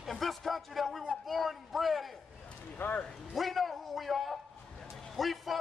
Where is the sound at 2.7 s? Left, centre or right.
Left.